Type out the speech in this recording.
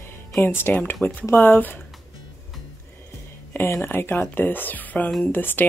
Hand stamped with love. And I got this from the